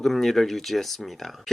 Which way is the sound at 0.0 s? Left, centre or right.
Centre.